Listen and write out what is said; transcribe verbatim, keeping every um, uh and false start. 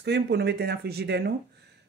Cream pou nou mete nan frijidè nou.